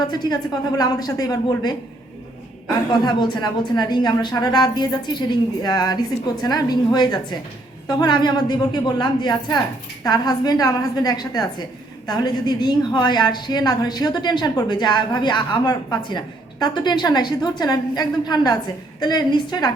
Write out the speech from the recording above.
আচ্ছা ঠিক আছে, কথা বলে আমাদের সাথে এবার বলবে। আর কথা বলছে না, বলছে না, রিং আমরা সারা রাত দিয়ে যাচ্ছি, সে রিং রিসিভ করছে না, রিং হয়ে যাচ্ছে। তখন আমি আমার দেবরকে বললাম যে আচ্ছা, তার হাজব্যান্ড আর আমার হাজব্যান্ড একসাথে আছে, তাহলে যদি রিং হয় আর সে না ধরে, সেও তো টেনশন করবে যে ভাবি আমার পাচ্ছি না। তার তো টেনশন নাই, সে ধরছে না, একদম ঠান্ডা আছে, তাহলে নিশ্চয়ই।